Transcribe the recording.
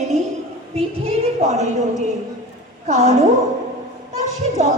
পিঠের পরে রোটে, কালো তা সে।